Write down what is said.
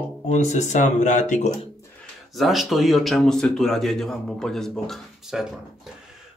On se sam vrati gore. Zašto i o čemu se tu radi? Ajde vamo bolje zbog svetla.